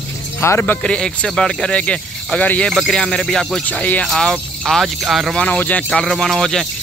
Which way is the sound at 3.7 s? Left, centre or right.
Left.